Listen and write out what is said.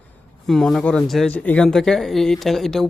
মনে করেন যে এখান থেকে এটা।